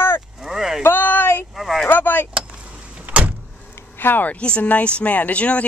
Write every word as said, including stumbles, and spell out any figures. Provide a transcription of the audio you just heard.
All right. Bye. Bye-bye. Bye-bye. Howard, he's a nice man. Did you know that he